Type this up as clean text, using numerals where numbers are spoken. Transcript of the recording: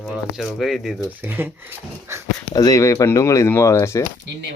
મોળવાનું શરૂ કરી દીધું છે. અજયભાઈ પણ ડુંગળી જ મોળે છે.